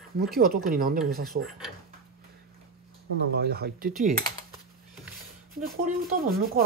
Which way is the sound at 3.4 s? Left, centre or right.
Right.